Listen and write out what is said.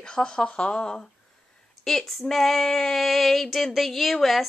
Ha ha ha. It's made in the USA.